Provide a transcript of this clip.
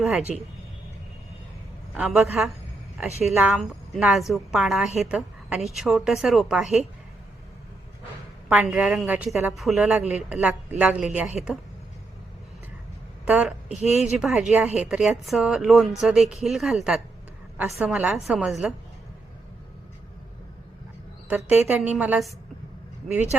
भाजी. बघा, अशी लांब नाजूक पानं आहेत आणि छोटंसं रोप आहे. पांढऱ्या रंगाची त्याला फुलं लागलेली आहेत. तर ही जी भाजी आहे, तर याचं लोणचं देखील घालतात असं मला समजलं. तर ते त्यांनी मला विचार.